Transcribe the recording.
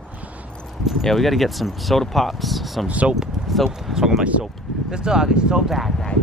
Yeah, we got to get some soda pops, some soap. Soap. What's wrong with my soap? This dog is so bad, guys.